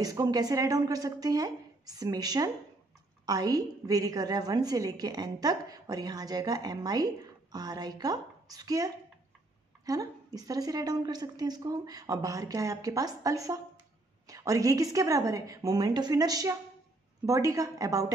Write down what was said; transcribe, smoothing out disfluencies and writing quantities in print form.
इसको हम कैसे राइट डाउन कर सकते हैं? Summation I very कर रहा है 1 से लेके एन तक और यहाँ आ जाएगा MI RI का स्क्वायर, है ना। इस तरह से राइट डाउन कर सकते हैं इसको हम। और बाहर क्या है आपके पास? अल्फा। और ये किसके बराबर है? Moment of inertia body का अबाउट।